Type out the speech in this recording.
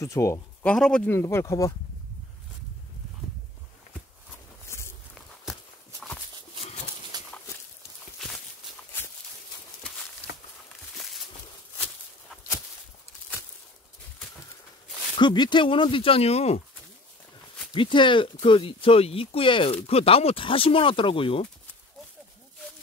좋아. 그 할아버지 있는데 빨리 가봐. 그 밑에 오는 데 있잖요. 밑에 그 저 입구에 그 나무 다 심어놨더라고요.